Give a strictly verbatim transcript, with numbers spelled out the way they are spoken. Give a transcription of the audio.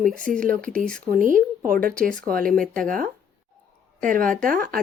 మిక్సీలోకి తీసుకొని పౌడర్ చేసుకోవాలి మెత్తగా. తర్వాత.